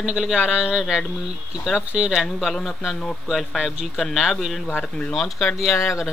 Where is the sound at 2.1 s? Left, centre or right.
Centre.